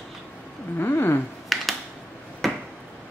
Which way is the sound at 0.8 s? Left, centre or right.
Left.